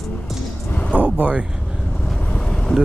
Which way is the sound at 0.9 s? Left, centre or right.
Right.